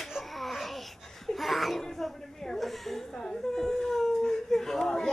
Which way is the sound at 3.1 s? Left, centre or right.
Centre.